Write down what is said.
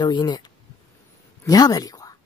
လုပ်ရင်းနဲ့ညဘက်လေကွာ။